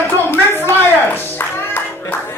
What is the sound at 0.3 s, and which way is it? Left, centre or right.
Music, left.